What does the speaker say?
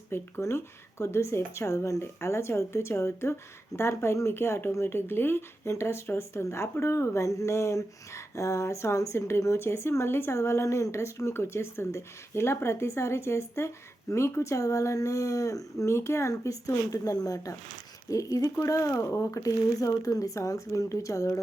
పెట్టుకొని కొద్దిసేపు చదవండి. అలా చదువుతూ చదువుతూ దానిపైన మీకే ఆటోమేటిక్లీ ఇంట్రెస్ట్ వస్తుంది. అప్పుడు వెంటనే సాంగ్స్ని రిమూవ్ చేసి మళ్ళీ చదవాలనే ఇంట్రెస్ట్ మీకు వచ్చేస్తుంది. ఇలా ప్రతిసారి చేస్తే మీకు చదవాలనే మీకే అనిపిస్తూ ఉంటుందన్నమాట. ఇది కూడా ఒకటి యూజ్ అవుతుంది సాంగ్స్ వింటూ చదవడం.